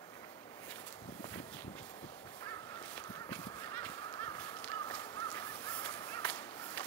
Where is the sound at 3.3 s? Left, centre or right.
Centre.